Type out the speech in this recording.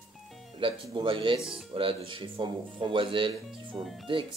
La petite bombe à graisse, voilà, de chez Framboisel, qui font